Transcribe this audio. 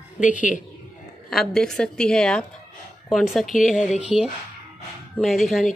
देखिए आप देख सकती है आप कौन सा कीड़े है। देखिए मैं दिखाने।